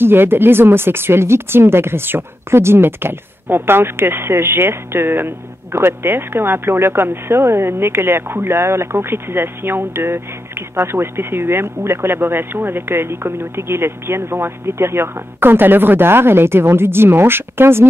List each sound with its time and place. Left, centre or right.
0.0 s speech: right